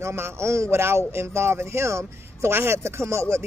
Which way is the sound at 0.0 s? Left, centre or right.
Right.